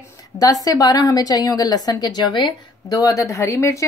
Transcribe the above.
10 से 12 हमें चाहिए होंगे लहसुन के जवे, 2 अदद हरी मिर्चें।